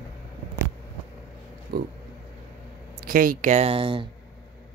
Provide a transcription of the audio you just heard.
Boop. Okay, guys.